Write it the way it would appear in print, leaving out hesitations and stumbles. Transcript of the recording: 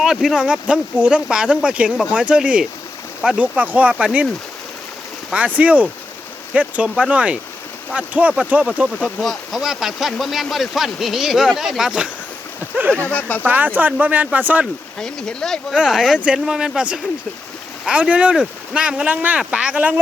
พี่น้องครับทั้งปูทั้งปลาทั้งปลาเข็งบักหอยเชอรี่ปลาดุกปลาคอปลานิ่น ปลาซิว เฮ็ดสมปลาน้อยปลาทั่วปลาทั่วปลาทั่วปลาทั่ว เขาว่าปลาช่อนบ่แม่นบ่ได้ช่อน เออปลา ปลาช่อนบ่แม่นปลาซ่อน เห็นเลย เออเห็นเส้นบ่แม่นปลาซ่อน เอาเดี๋ยวเดี๋ยวน้ำกำลังมาปลากำลัง